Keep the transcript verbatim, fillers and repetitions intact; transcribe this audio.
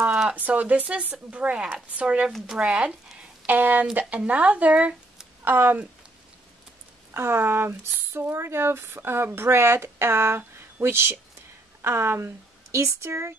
Uh, so this is bread, sort of bread, and another um, uh, sort of uh, bread, uh, which um, Easter.